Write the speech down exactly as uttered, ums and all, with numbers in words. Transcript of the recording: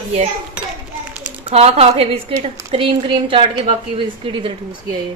ये खा खा के biscuit, cream cream चाट के बाकी बिस्किट इधर ठूस गया ये।